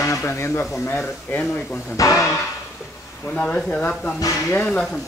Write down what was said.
Están aprendiendo a comer heno y concentrado. Una vez se adaptan muy bien, las